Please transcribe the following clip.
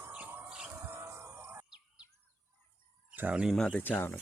เช้านี้มาแต่เช้านะ